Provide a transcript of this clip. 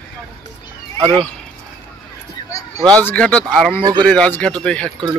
আৰু ৰাজঘাটত আৰম্ভ কৰি ৰাজঘাটতে শেষ কৰিলোঁ।